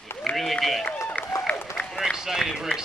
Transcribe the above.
Really good. We're excited. We're excited.